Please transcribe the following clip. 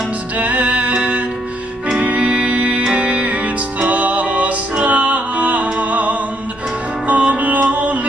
Dead. It's the sound of lonely.